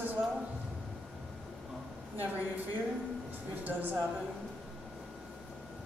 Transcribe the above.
As well. Never you fear, it does happen.